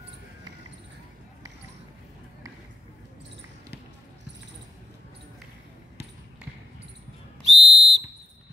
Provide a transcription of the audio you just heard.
(no speech)